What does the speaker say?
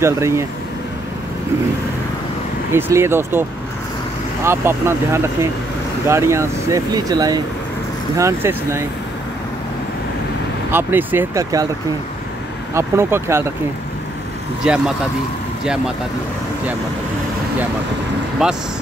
चल रही हैं। इसलिए दोस्तों, आप अपना ध्यान रखें, गाड़ियाँ सेफली चलाएं, ध्यान से चलाएं, अपनी सेहत का ख्याल रखें, अपनों का ख्याल रखें। जय माता दी, जय माता दी, जय माता दी, जय माता दी। बस।